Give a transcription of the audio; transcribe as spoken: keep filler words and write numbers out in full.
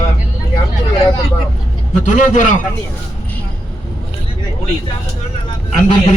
இப்ப தொழுவ போறோம். அன்பிற்குரிய.